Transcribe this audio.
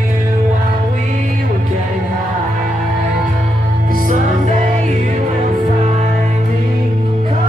While we were getting high. Someday you will find me.